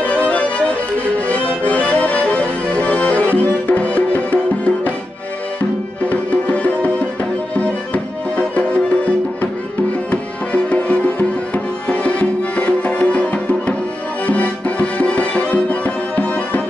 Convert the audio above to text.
(no speech)